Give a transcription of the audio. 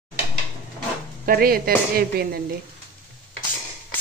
Curry అయితే ready అయిపోయిందండి.